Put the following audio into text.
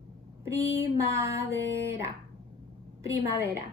Primavera. Primavera.